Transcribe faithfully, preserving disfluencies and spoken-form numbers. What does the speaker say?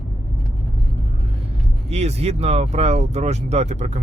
І згідно правил дорожнього, давайте.